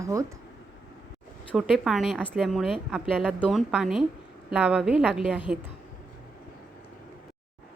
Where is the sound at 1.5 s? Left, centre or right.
Centre.